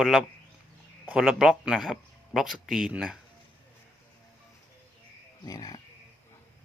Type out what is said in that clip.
คนละบล็อกนะครับ บล็อกสกรีนนะ นี่นะฮะ